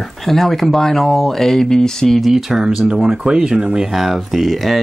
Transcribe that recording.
And now we combine all A, B, C, D terms into one equation, and we have the A